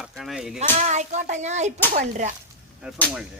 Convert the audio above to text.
ആ ആയിക്കോട്ടെ, ഞാൻ ഇപ്പൊ കൊണ്ടുവരാം. എളുപ്പം കൊണ്ടുവരാം.